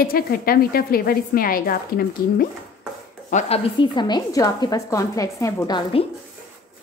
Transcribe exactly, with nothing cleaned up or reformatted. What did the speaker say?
अच्छा खट्टा मीठा फ्लेवर इसमें आएगा आपकी नमकीन में। और अब इसी समय जो आपके पास कॉर्नफ्लेक्स हैं वो डाल दें।